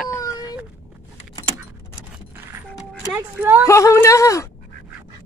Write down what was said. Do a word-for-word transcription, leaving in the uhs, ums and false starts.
Max, Oh no!